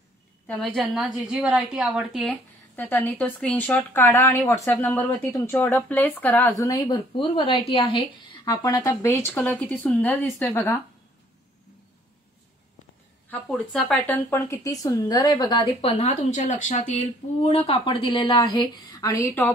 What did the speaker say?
त्यामुळे ज्यांना जी जी व्हरायटी आवडतीये तर त्यांनी तो स्क्रीनशॉट काढा आणि व्हॉट्सअप नंबरवरती तुमची ऑर्डर प्लेस करा. अजूनही भरपूर व्हरायटी आहे. हा पण आता बेज कलर किती सुंदर दिसतोय बघा. हा पुढचा पॅटर्न पण किती सुंदर आहे बघा. आधी पन्हा तुमच्या लक्षात येईल, पूर्ण कापड दिलेला आहे आणि टॉप.